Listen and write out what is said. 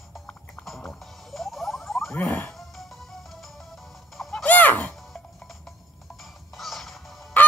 Yeah!